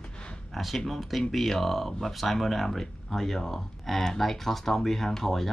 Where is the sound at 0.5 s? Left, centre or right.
Centre.